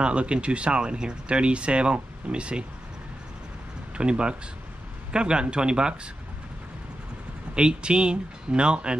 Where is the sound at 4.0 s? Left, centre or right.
Right.